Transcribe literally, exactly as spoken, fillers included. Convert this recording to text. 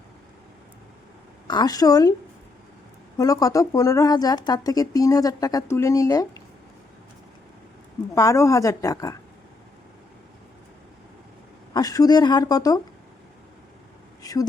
আসল হলো কত? পনেরো হাজার, তার থেকে তিন হাজার টাকা তুলে নিলে বারো হাজার টাকা। আর সুদের হার কত? সুদ।